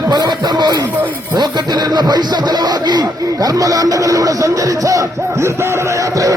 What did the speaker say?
പലവട്ടം പോയി പോക്കറ്റിലിരുന്ന പൈസ ചെലവാക്കി കർമ്മകാണ്ഡങ്ങളിലൂടെ സഞ്ചരിച്ച് തീർത്ഥാടന യാത്രയുടെ.